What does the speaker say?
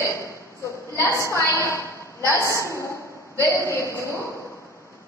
So plus 5 plus 2 will give you